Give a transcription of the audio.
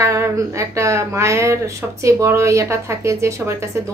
কারণ একটা মায়ের সবচেয়ে বড় ইয়েটা থাকে যে সবার কাছে।